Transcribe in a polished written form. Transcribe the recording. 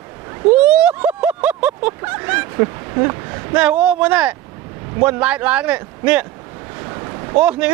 អូ ណែអូមើលណែមុនឡែកឡើងនេះនេះអូនេះ។